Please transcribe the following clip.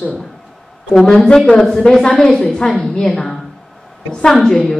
我们这个慈悲三昧水忏里面啊，上卷有。